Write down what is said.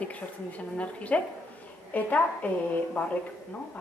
Sortzen dizen energizek, eta ba, horrek, no?